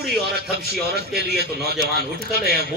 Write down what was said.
औरत, हबशी औरत के लिए तो नौजवान उठ खड़े हैं।